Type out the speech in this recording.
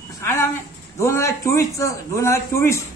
आणि आमी 2024.